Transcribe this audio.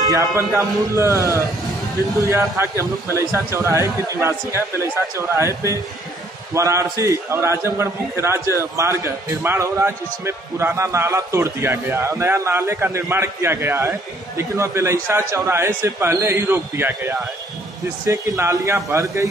ज्ञापन का मूल बिंदु यह था कि हम लोग बेलैसा चौराहे के निवासी हैं। बेलैसा चौराहे पे वाराणसी और आजमगढ़ मुख्य राज्य मार्ग निर्माण हो रहा है, जिसमें पुराना नाला तोड़ दिया गया है और नया नाले का निर्माण किया गया है, लेकिन वह बेलैसा चौराहे से पहले ही रोक दिया गया है, जिससे कि नालियां भर गई।